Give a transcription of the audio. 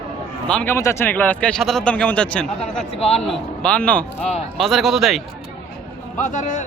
দাম কেমন চাচ্ছেন এগুলো আজকে? সাদাটার দাম কেমন চাচ্ছেন? 52। 52। হ্যাঁ। বাজারে কত দেয়? বাজারে।